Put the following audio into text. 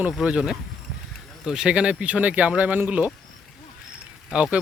কোনো প্রয়োজনে। তো সেখানে পিছনে ক্যামেরাম্যানগুলো ওকে।